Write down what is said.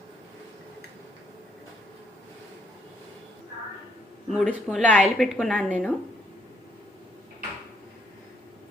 3 స్పూన్లు ఆయిల్ పెట్టుకున్నాను నేను.